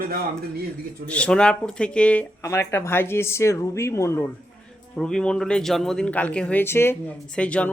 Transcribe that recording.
সোনারপুর থেকে আমার একটা ভাইজি এসেছে, রুবি মণ্ডল। রুবি মণ্ডলের জন্মদিন কালকে হয়েছে, সেই জন্ম।